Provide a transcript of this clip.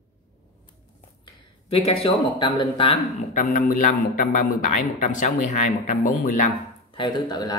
Viết các số 108, 155, 137, 162, 145 theo thứ tự là.